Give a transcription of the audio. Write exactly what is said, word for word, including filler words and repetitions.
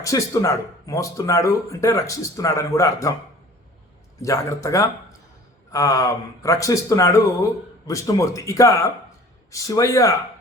రక్షిస్తున్నాడు. మోస్తున్నాడు అంటే రక్షిస్తున్నాడు అని కూడా అర్థం. జాగ్రత్తగా రక్షిస్తున్నాడు విష్ణుమూర్తి. ఇక శివయ్య.